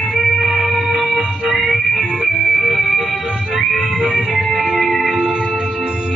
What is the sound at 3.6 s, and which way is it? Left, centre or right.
Music, centre.